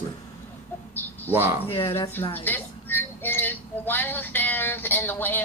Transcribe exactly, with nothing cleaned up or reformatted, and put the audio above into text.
Wow. Yeah, that's nice. This one is the one who stands in the way.